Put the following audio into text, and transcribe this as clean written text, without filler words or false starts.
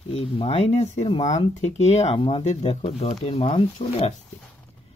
এই মাইনাসের মান থেকে আমাদের দেখো ডটের মান চলে আসছে।